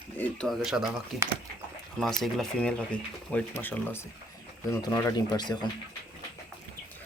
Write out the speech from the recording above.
এই তো আগে সাদা পাখি এখন আছে, এগুলো ফিমেল পাখি, হোয়াইট মাশাআল্লাহ আছে। নতুন একটা ডিম পারছে এখন।